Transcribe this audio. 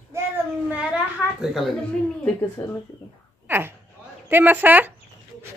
Tei masa.